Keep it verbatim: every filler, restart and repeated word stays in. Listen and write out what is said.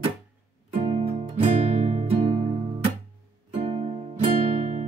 (no speech)